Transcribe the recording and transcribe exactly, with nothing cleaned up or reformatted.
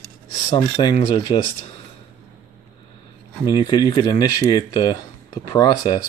Some things are just, I mean, you could you could initiate the, the process.